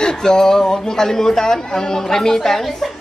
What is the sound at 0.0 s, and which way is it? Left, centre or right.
Speech, left.